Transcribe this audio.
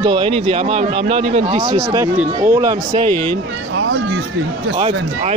Or anything. I'm not even disrespecting. All I'm saying, All these things. Just I've